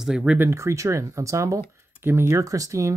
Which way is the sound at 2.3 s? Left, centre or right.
Right.